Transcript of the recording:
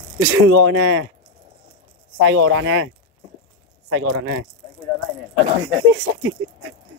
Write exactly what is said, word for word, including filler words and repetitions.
すごいね。最後だね。最後だね。最高じゃないね。